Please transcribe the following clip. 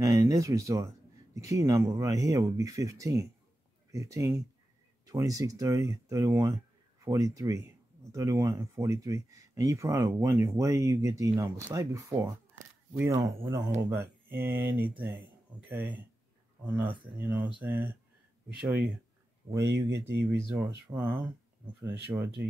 Now in this result, the key number right here would be 15. 15, 26, 30, 31, 43. 31 and 43. And you probably wonder where you get these numbers. Like before, we don't hold back anything, okay? Or nothing, you know what I'm saying? We show you where you get the results from. I'm gonna show it to you.